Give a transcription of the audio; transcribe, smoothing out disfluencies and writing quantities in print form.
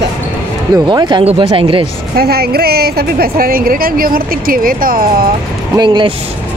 Lho, wong gak nggo bahasa Inggris. Bahasa Inggris, tapi bahasa Inggris kan yo ngerti dhewe to. Minglis.